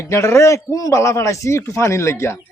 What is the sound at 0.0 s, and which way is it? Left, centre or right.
A man's voice, left.